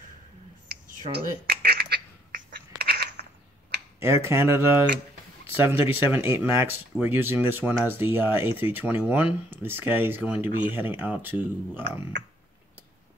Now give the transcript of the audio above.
Charlotte. Air Canada 737-8 MAX. We're using this one as the A321. This guy is going to be heading out to